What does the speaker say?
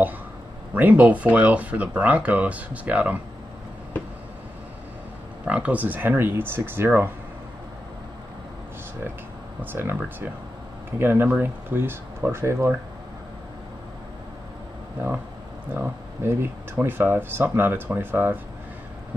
Rainbow foil for the Broncos. Who's got them? Broncos is Henry 860. Sick. What's that number two? Can I get a numbering, please? Por favor. No. No. Maybe. 25. Something out of 25.